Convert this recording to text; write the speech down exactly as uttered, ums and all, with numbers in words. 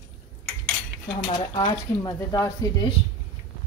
तो हमारा आज की मज़ेदार सी डिश।